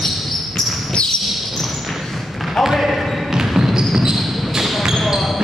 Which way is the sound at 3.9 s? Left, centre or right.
Centre.